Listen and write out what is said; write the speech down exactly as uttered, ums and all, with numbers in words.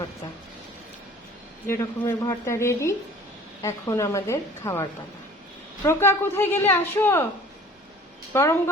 ভর্তা, যেরকমের ভর্তা রেডি। এখন আমাদের খাওয়ার পালা। প্রকা, কোথায় গেলে? আসো, গরম।